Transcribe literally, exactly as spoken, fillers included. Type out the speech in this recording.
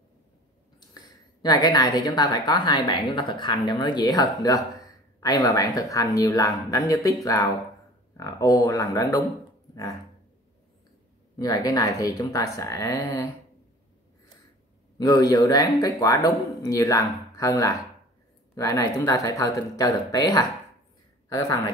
Nhưng mà cái này thì chúng ta phải có hai bạn chúng ta thực hành cho nó dễ hơn, được không? Em và bạn thực hành nhiều lần, đánh dấu tích vào à, ô lần đoán đúng. À. Như vậy cái này thì chúng ta sẽ người dự đoán kết quả đúng nhiều lần hơn là vậy này chúng ta phải thơ chơi thực tế ha. Ở cái phần này.